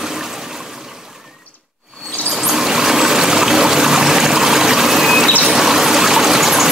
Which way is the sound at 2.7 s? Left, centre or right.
Centre.